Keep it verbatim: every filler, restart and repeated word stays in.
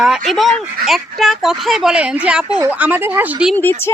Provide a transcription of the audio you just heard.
এবং একটা কথাই বলেন যে আপু, আমাদের হাঁস ডিম দিচ্ছে।